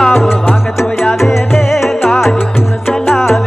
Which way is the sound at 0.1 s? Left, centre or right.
Centre.